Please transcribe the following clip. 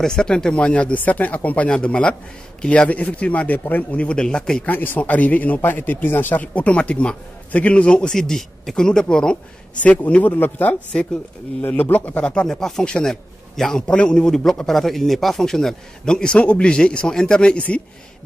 Certains témoignages de certains accompagnants de malades qu'il y avait effectivement des problèmes au niveau de l'accueil. Quand ils sont arrivés, ils n'ont pas été pris en charge automatiquement. Ce qu'ils nous ont aussi dit et que nous déplorons, c'est qu'au niveau de l'hôpital, c'est que le bloc opératoire n'est pas fonctionnel. Il y a un problème au niveau du bloc opératoire, il n'est pas fonctionnel. Donc ils sont obligés, ils sont internés ici.